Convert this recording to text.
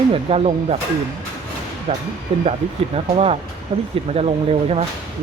ไม่เหมือนการลงแบบอื่น แบบเป็นแบบวิกฤตนะ เพราะว่าถ้าวิกฤตมันจะลงเร็วใช่ไหม